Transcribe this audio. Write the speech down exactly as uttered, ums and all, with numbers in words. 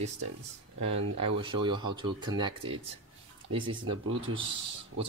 Distance, and I will show you how to connect it. This is the Bluetooth.